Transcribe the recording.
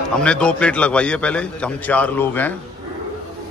हमने 2 प्लेट लगवाई है पहले, हम 4 लोग हैं।